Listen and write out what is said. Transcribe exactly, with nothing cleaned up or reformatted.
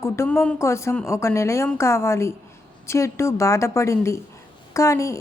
కుటుంబం కోసం ఒక నిలయం కావాలి. చెట్టు బాధపడింది. కానీ.